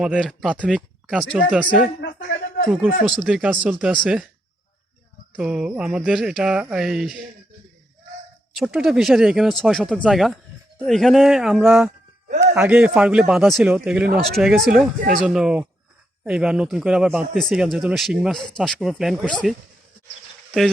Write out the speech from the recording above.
আমাদের প্রাথমিক কাজ চলতে আছে, পুকুর প্রস্তুতির কাজ চলতে আছে। তো আমাদের এটা এই ছোট্ট একটা ফিশারি, এখানে 6 শতক জায়গা। তো এখানে আমরা আগে ফাড়গুলি বাঁধা ছিল, তো এগুলি নষ্ট হয়ে গেছিলো, এই জন্য এইবার নতুন করে আবার বাঁধতেছি, কারণ যেহেতু আমরা শিং মাছ চাষ করার প্ল্যান করছি। তো এই।